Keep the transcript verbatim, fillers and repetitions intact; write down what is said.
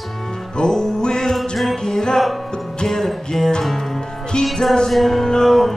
Oh, we'll drink it up again, again. He doesn't know.